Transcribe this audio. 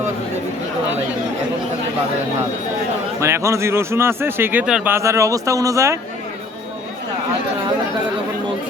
বিক্রি করা লাগবে এখনকার যে বাজারের হাল। মানে এখনো যে রসুন আছে সেই ক্ষেত্রে আর বাজারের অবস্থা অনুযায়ী 8-9 হাজার টাকা যখন মন।